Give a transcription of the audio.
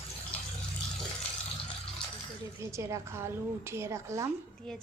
করে ভেজে রাখা আলু উঠিয়ে রাখলাম। দিয়ে।